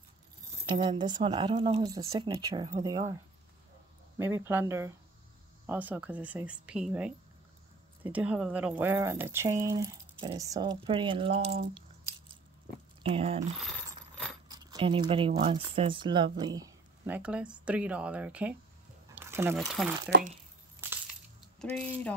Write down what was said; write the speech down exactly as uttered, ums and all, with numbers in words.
And then this one, I don't know who's the signature, who they are. Maybe Plunder also, because it says P, right? They do have a little wear on the chain, but it's so pretty and long. And anybody wants this lovely necklace, three dollars, okay? So number twenty-three. Three dollars.